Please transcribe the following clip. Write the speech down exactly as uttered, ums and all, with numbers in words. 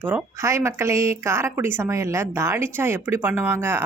போகிறோம். ஹாய் மக்களே, காரைக்குடி சமையலில் தாளிச்சா எப்படி பண்ணுவாங்க?